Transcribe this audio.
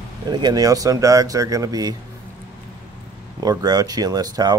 And again, some dogs are going to be more grouchy and less tolerant.